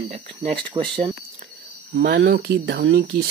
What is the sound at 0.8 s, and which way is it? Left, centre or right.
Speech, centre.